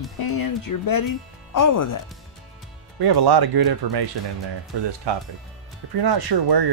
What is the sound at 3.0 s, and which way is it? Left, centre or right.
Speech, right.